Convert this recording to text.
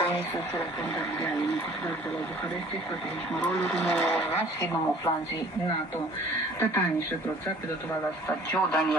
Місія Урсула фон дер Ляєн підтвердила у Бухаресті стратегічну роль Румунії на східному фланзі НАТО. Детальніше про це підготувала статтю Даніела.